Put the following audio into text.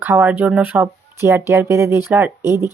খাওয়ার জন্য সব চেয়ার টেয়ার পেতে দিয়েছিল। আর এইদিকে।